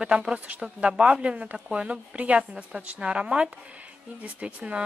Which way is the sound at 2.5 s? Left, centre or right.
Centre.